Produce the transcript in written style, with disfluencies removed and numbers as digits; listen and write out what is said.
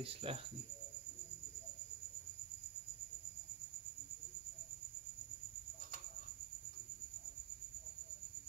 Sleg nie.